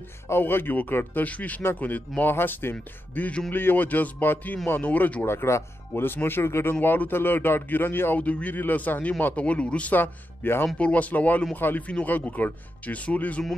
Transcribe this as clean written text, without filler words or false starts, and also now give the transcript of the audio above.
او غږ یې وکړ، تشویش نکنید، ما هستیم. دې جملې یوه جذباتي مانوره جوړه کړه. ولسمشر ګډنوالو ته له ډاډګیرنې او د ویرې له صحنې ماتولو وروسته بیا هم پر وسلوالو مخالفینو غږ وکړ چې سولې زموږ.